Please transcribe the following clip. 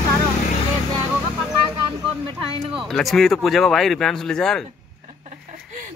लक्ष्मी तो पूजेगा भाई, रुपया से ले जा।